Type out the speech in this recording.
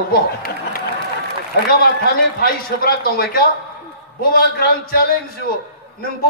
Bo. Hingkhe ba thangwi phai swprak tongbaikha, Bubagrani challenge o, nwng.